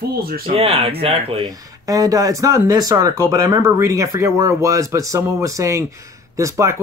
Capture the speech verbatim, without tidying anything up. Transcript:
Fools or something. Yeah, exactly. And uh, it's not in this article, but I remember reading, I forget where it was, but someone was saying this Black